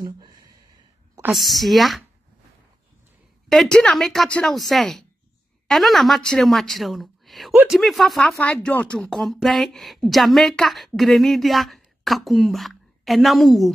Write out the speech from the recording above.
No. Asia. Eti na meka kyerɛ wo sɛ ɛno na makyerɛ mu akyerɛ wo no. Wotumi fa 55 jot nkɔmpɛn Jamaica Grenadier cucumber ɛnam wɔ.